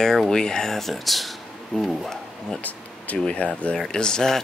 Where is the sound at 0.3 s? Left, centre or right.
Centre.